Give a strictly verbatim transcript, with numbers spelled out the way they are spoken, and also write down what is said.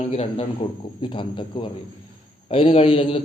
രണ്ടെണ്ണം കൊടുക്കും. ഈ തന്തക്ക് പറയും. അതിന് കഴിയില്ലെങ്കിൽ.